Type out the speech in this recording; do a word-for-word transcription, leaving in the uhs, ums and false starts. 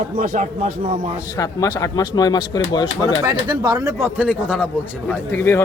সাত মাস, আট মাস, ন মাস। সাত মাস, আট মাস, নয় মাস করে বয়স হবে আর কি। মানে পেটে দেন বারণের পর থেকে কথাটা বলছে ভাই। থেকে বের।